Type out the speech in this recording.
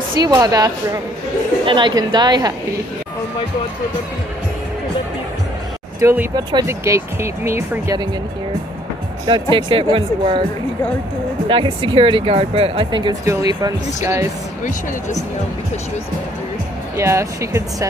Siwa bathroom, and I can die happy. Oh my god, Dua Lipa. Dua Lipa tried to gatekeep me from getting in here. That ticket wouldn't work. Security guard did. That security guard, but I think it was Dua Lipa in disguise. We should have just known because she was older. Yeah, she could sense.